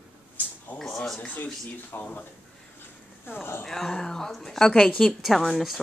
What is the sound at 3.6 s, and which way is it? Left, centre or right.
Speech, centre.